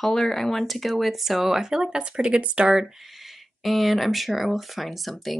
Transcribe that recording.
Color I want to go with, so I feel like that's a pretty good start, and I'm sure I will find something.